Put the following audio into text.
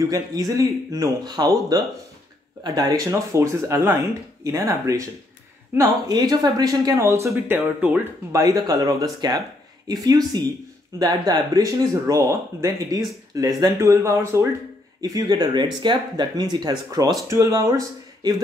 You can easily know how the direction of force is aligned in an abrasion. Now, age of abrasion can also be told by the color of the scab. If you see that the abrasion is raw, then it is less than 12 hours old. If you get a red scab, that means it has crossed 12 hours. If